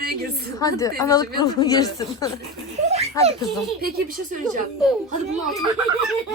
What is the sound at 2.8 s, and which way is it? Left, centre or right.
A woman's voice, right.